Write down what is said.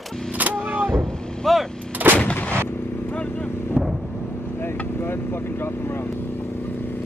Fire! Hey, go ahead and fucking drop them rounds.